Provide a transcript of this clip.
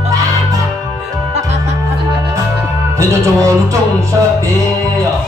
Thế cho lub rooj sab pem yom.